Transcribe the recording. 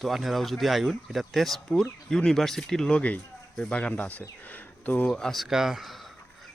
তো আপনারাও যদি আয়ুন, এটা তেজপুর ইউনিভার্সিটির লগেই এই বাগানটা আছে। তো আজকা।